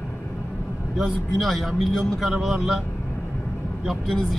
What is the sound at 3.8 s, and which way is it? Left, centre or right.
Speech, centre.